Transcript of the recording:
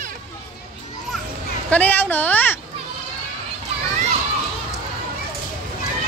Con đi đâu nữa?